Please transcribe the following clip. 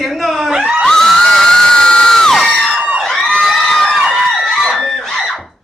ยงหน่อย โอเค